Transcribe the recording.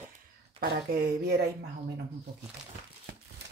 Para que vierais más o menos un poquito.